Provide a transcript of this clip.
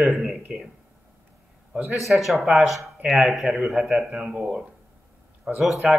Környékén. Az összecsapás elkerülhetetlen volt. Az osztrák.